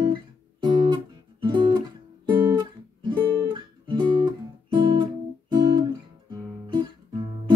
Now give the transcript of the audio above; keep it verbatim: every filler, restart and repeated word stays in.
(no speech)